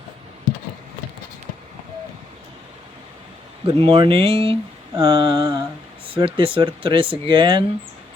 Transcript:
Good morning. Swerte Swertres again.